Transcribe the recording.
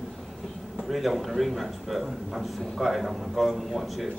Really, I want a rematch, but I just feel gutted. I'm going to go home and watch it.